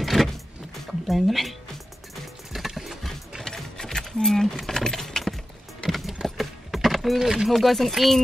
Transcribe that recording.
Kapal naman. Ayan. Hugas ang.